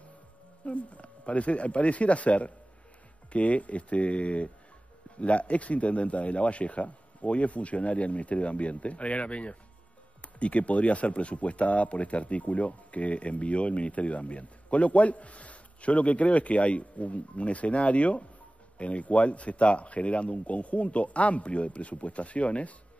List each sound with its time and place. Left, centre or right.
0.7 s speech: left